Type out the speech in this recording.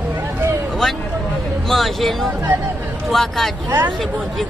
Konprann? Manje nou, 3, 4 jou, se Bondye.